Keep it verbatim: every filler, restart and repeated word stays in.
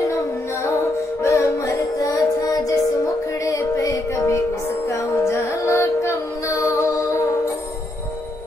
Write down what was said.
नम ना हो। वह मरता था जिस मुखड़े पे कभी उसका उजाला कम ना हो।